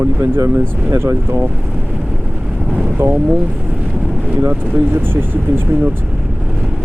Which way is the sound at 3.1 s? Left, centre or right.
Right.